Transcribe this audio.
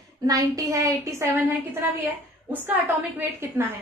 90 है, 87 है, कितना भी है, उसका एटॉमिक वेट कितना है।